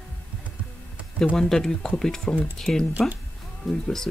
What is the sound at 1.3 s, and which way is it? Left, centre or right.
Speech, centre.